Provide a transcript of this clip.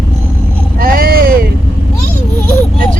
Hey.